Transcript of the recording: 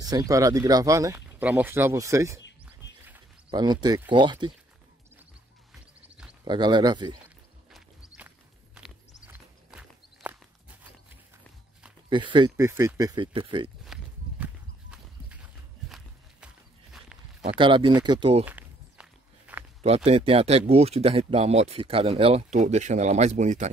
Sem parar de gravar, né? Pra mostrar a vocês. Pra não ter corte. Pra galera ver. Perfeito, perfeito, perfeito, perfeito. Uma carabina que eu tem até gosto de a gente dar uma modificada nela. Tô deixando ela mais bonita ainda.